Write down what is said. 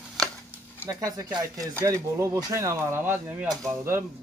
На касе ки ай тезгари боло боша, ина марҳамат, инами бародар.